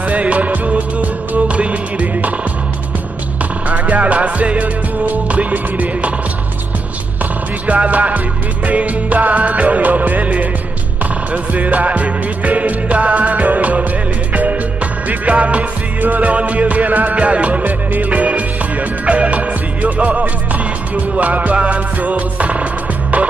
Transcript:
Say you're too, too, too greedy. I gotta say you're too greedy. Because I everything gone down your belly. And say that everything gone down your belly. Because me see you down the lane, a girl, you make me lose shame. See you up the street, you are gone so sweet. But